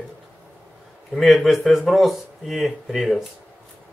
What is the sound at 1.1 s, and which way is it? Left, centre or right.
Speech, centre.